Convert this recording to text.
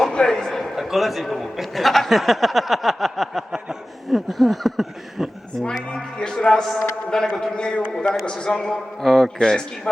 A koledzy im pomogli. Smiling, jeszcze raz udanego turnieju, udanego sezonu. Okej. Wszystkich.